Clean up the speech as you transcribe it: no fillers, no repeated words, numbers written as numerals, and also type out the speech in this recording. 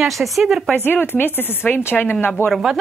Няша Сидор позирует вместе со своим чайным набором. В одной